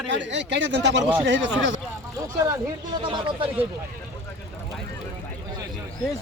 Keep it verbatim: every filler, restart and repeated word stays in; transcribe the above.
এই কেটে দেন, তারপর বসে। হিট দিলে তো মাথার তারিখ হইব।